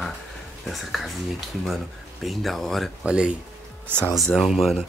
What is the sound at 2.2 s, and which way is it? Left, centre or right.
Speech, centre.